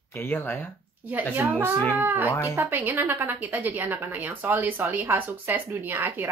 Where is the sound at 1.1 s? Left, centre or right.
Right.